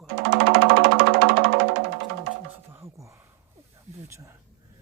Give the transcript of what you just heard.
청소도 하고 한번.